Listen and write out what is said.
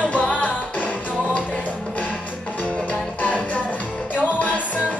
はの手の中にあるから弱さ。